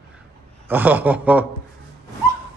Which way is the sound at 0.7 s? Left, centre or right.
Centre.